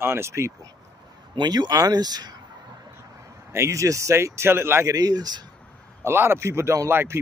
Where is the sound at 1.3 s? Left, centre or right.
Right.